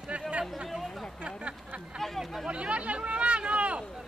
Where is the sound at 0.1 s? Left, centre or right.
Right.